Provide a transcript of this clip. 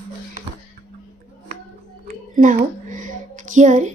Now here